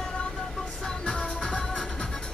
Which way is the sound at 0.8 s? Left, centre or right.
Left.